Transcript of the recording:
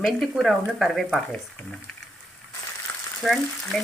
మెంతి కూర ఉన్న కరివేపాకు వేసుకుందాం. చూడండి.